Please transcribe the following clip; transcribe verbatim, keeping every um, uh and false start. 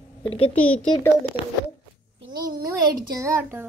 എനിക്ക് തീറ്റ ഇട്ട് കൊടുത്തത്. പിന്നെ ഇന്ന് മേടിച്ചതാട്ടോ.